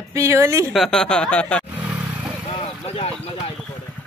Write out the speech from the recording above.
Happy Holi. हाँ, मजा आई, मजा आई।